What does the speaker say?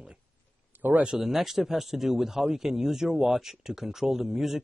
Alright, so the next tip has to do with how you can use your watch to control the music.